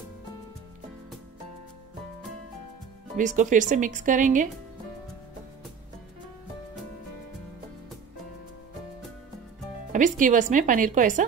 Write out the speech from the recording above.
अब इसको फिर से मिक्स करेंगे। अब इस स्कीवर्स में पनीर को ऐसा